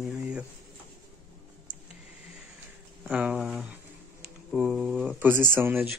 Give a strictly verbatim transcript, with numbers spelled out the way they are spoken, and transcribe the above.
Aí, ó. A, o, a posição, né, de